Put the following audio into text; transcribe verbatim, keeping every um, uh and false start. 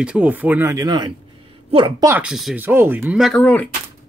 Two of four ninety-nine. What a box this is. Holy macaroni.